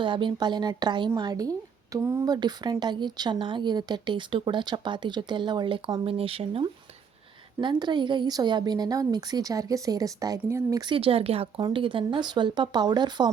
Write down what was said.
Soybean ಪಲ್ಯನ try ಮಾಡಿ, ತುಂಬ ಡಿಫ್ರೆಂಟಾಗಿ ಚೆನ್ನಾಗಿರುತ್ತೆ ಟೇಸ್ಟು ಕೂಡ. ಚಪಾತಿ ಜೊತೆ ಎಲ್ಲ ಒಳ್ಳೆ ಕಾಂಬಿನೇಷನ್ನು. ನಂತರ ಈಗ ಈ ಸೋಯಾಬೀನನ್ನು ಒಂದು ಮಿಕ್ಸಿ ಜಾರ್ಗೆ ಸೇರಿಸ್ತಾ ಇದ್ದೀನಿ. ಒಂದು ಮಿಕ್ಸಿ ಜಾರ್ಗೆ ಹಾಕ್ಕೊಂಡು ಇದನ್ನು ಸ್ವಲ್ಪ ಪೌಡರ್ ಫಾರ್ಮ್.